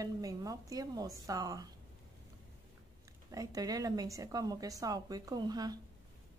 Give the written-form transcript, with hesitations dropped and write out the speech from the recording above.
Mình móc tiếp một sò. Đây, tới đây là mình sẽ còn một cái sò cuối cùng ha.